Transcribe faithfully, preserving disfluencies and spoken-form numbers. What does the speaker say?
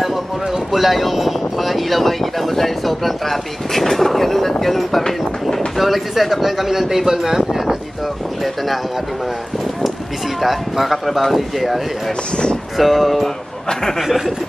Mo, puro pula yung mga ilaw makikita mo dahil sobrang traffic. Ganun at ganun pa rin. So, nagsiset up lang kami ng table, ma'am. Ayan, nandito, kompleto na ang ating mga bisita, mga katrabaho ni J R. Ayan. So,